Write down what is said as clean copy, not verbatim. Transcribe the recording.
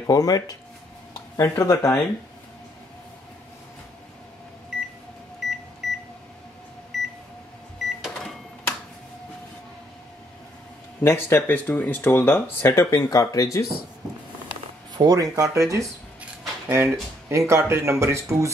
Format. Enter the time. Next step is to install the setup ink cartridges. 4 ink cartridges, and ink cartridge number is 2.